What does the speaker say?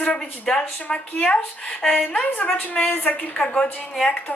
Zrobić dalszy makijaż. No i zobaczymy za kilka godzin, jak to